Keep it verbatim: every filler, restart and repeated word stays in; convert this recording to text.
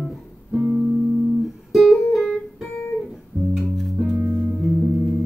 (no speech)